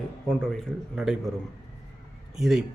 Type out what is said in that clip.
போன்றவைகள் நடைபெறும். இதை.